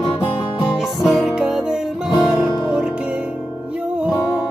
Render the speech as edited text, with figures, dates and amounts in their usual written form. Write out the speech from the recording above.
Y cerca del mar, porque yo.